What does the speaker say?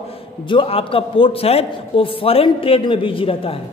जो आपका पोर्ट्स है वो फॉरेन ट्रेड में बिजी रहता है।